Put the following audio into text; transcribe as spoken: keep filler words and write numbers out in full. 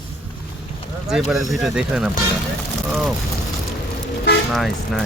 যে এবারের ভিডিও দেখলেন আপনারা। ও নাইস নাইস।